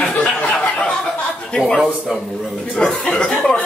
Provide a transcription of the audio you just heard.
Well, most of them are relatives. People are.